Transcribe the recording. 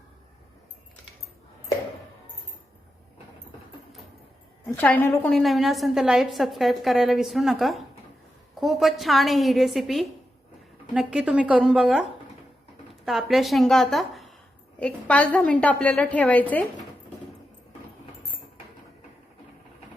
चॅनलवर कोणी नवीन असेल तर लाईक सबस्क्राईब करायला विसरू नका. खूपच छान आहे ही रेसिपी, नक्की तुम्ही करून बघा. तर आपल्या शेंगा आता एक 5-10 मिनटं आपल्याला ठेवायचे.